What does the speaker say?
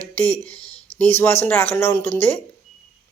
నీసు వాసన రాకుండా ఉంటుంది.